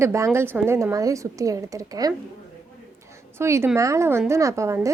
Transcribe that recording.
Bangles வந்து இந்த மாதிரி சுற்றி எடுத்திருக்கேன். ஸோ இது மேலே வந்து நான் இப்போ வந்து